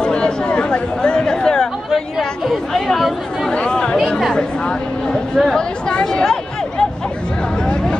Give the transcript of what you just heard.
Sarah, where you at? Well, they're starting. Hey, hey, hey, hey.